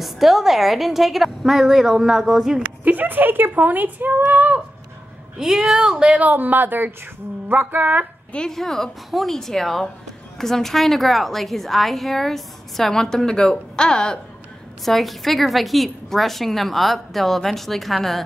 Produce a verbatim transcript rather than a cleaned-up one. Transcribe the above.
Still there. I didn't take it off. My little Nuggles, you did you take your ponytail out? You little mother trucker. I gave him a ponytail because I'm trying to grow out like his eye hairs, so I want them to go up. So I figure if I keep brushing them up, they'll eventually kind of